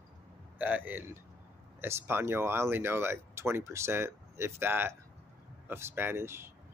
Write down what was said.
That in Espanol. I only know like 20%, if that, of Spanish.